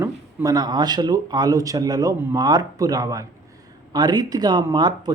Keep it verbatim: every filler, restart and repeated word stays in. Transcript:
మన ఆశలు, ఆలోచనలలో మార్పు రావాలి. ఆ రీతిగా మార్పు.